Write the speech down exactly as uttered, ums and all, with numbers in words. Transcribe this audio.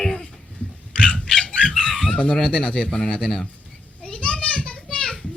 Ah, panoorin natin, ah. Sige, panoorin natin ah. Halika na, tapos na.